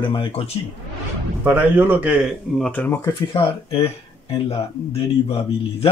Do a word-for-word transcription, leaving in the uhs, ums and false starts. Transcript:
De Cauchy. Para ello lo que nos tenemos que fijar es en la derivabilidad.